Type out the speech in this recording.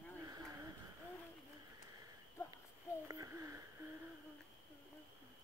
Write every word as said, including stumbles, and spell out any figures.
Box baby.